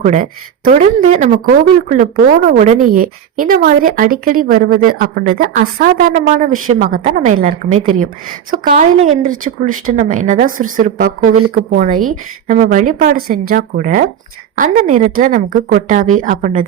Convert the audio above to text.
கூட தொடர்ந்து நம்ம கோவிலுக்குள்ள போன உடனேயே இந்த மாதிரி அடிக்கடி வருவது அப்படின்றது அசாதாரணமான விஷயமாகத்தான் நம்ம எல்லாருக்குமே தெரியும். ஸோ காலையில எந்திரிச்சு குளிச்சுட்டு நம்ம என்னதான் சுறுசுறுப்பா கோவிலுக்கு போய் நம்ம வழிபாடு செஞ்சா கூட அந்த நேரத்துல நமக்கு கொட்டாவி அப்படின்றது.